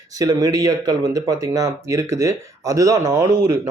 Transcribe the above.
சில மீடியாக்கள் வந்து பார்த்திங்கன்னா இருக்குது. அதுதான் 400.